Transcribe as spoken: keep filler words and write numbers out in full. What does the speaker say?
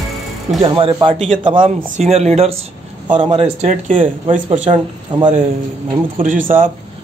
क्योंकि हमारे पार्टी के तमाम सीनियर लीडर्स और हमारे स्टेट के वाइस प्रेसिडेंट हमारे महमूद कुरैशी साहब।